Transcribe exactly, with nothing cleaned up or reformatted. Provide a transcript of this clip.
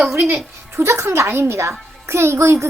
우리는 조작한 게 아닙니다. 그냥 이거 이거.